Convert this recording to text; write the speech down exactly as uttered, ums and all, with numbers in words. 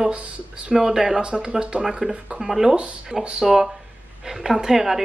Små delar så att rötterna kunde få komma loss. Och så planterade.